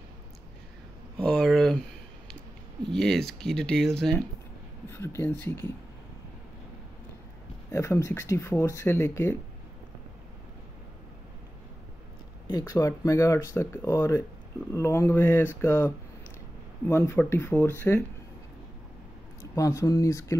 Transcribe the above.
और ये इसकी डिटेल्स हैं फ्रिक्वेंसी की, FM 64 से लेके 108 मेगाहर्ट्ज़ तक, और लॉन्ग वे है इसका 144 से 519 किलो।